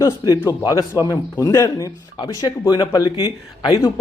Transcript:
స్పిరిట్లో భాగస్వామ్యం పొందారని, అభిషేక్ బోయినపల్లికి 5.